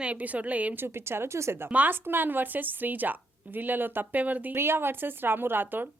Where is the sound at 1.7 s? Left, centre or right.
Right.